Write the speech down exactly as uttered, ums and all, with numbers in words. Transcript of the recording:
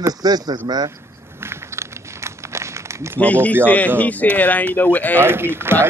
Assistance, man. He You my both of y'all he said he dumb, man. said I ain't know what add me because I